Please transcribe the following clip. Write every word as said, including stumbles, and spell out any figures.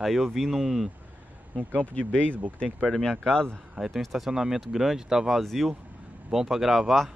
Aí eu vim num, num campo de beisebol que tem aqui perto da minha casa. Aí tem um estacionamento grande, tá vazio, bom pra gravar.